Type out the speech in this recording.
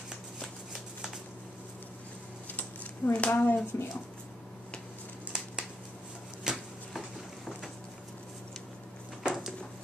Revive Mew.